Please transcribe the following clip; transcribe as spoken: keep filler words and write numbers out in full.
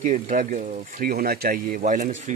कि drug free होना चाहिए, वायलेंस फ्री।